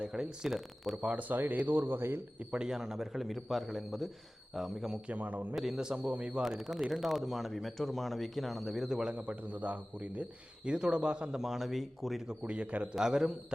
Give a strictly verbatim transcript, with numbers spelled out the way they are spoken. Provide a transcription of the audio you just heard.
சிலர் ஒரு பாடசாலையில் ஏதோ ஒரு வகையில் இப்படியான நபர்களும் இருப்பார்கள் என்பது அஹ், மிக முக்கியமான உண்மை. இந்த சம்பவம் இவ்வாறு இருக்கு. அந்த இரண்டாவது மாணவி, மற்றொரு மாணவிக்கு நான் அந்த விருது வழங்கப்பட்டிருந்ததாக கூறியிருந்தேன். இது தொடர்பாக அந்த மாணவி கூறியிருக்கக்கூடிய கருத்து, அவரும்.